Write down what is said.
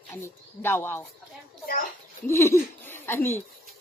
อันนี้เดาเอา นี่ อันนี้